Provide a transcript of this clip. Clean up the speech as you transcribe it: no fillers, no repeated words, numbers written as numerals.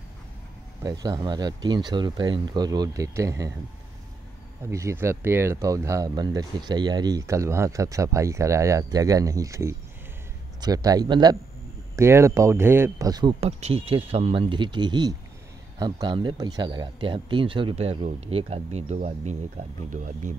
पैसा हमारा 300 रुपये इनको रोज़ देते हैं हम। अब इसी तरह पेड़ पौधा, मंदिर की तैयारी, कल वहाँ सब सफाई कराया, जगह नहीं थी, चटाई, मतलब पेड़ पौधे पशु पक्षी से संबंधित ही हम काम में पैसा लगाते हैं। 300 रुपये रोज़, एक आदमी दो आदमी, एक आदमी दो आदमी।